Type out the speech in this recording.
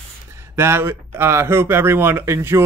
That hope everyone enjoyed.